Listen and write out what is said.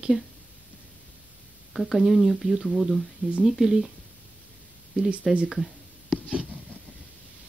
Как они у нее пьют воду из ниппелей или из тазика.